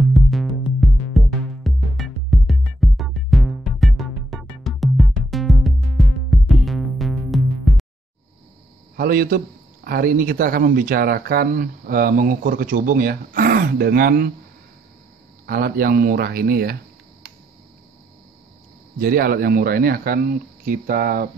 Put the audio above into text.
Halo YouTube, hari ini kita akan membicarakan mengukur kecubung ya dengan alat yang murah ini ya. Jadi alat yang murah ini akan kita